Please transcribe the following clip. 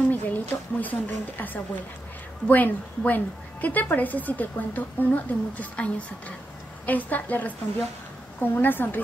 Miguelito muy sonriente a su abuela. Bueno, bueno, ¿qué te parece si te cuento uno de muchos años atrás? Esta le respondió con una sonrisa.